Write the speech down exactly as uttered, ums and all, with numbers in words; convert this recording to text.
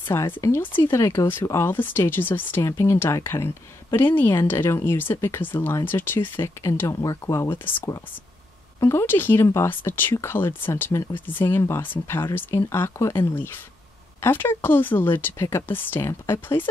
Size, and you'll see that I go through all the stages of stamping and die cutting, but in the end I don't use it because the lines are too thick and don't work well with the squirrels. I'm going to heat emboss a two-colored sentiment with Zing embossing powders in Aqua and Leaf. After I close the lid to pick up the stamp, I place